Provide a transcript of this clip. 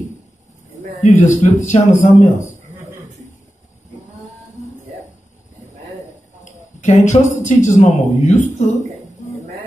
Amen. You just flip the channel something else. Yep. Amen. You can't trust the teachers no more. You used to. Amen.